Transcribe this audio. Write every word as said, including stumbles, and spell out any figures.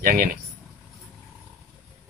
Yang ini.